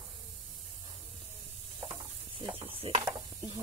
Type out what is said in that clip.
Sisi.